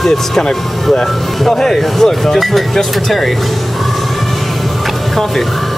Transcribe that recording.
It's kind of bleh. Oh hey, look, just for Terry. Coffee.